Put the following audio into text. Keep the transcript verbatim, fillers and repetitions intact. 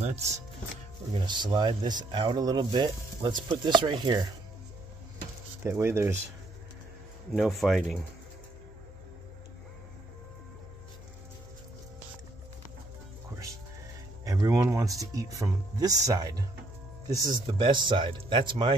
Let's, we're gonna slide this out a little bit. Let's put this right here. That way there's no fighting. Of course, everyone wants to eat from this side. This is the best side. That's my